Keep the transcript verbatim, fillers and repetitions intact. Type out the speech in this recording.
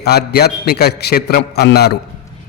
ఆధ్యాత్మిక క్షేత్రం అన్నారు.